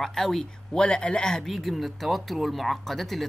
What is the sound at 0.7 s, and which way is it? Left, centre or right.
Speech, centre.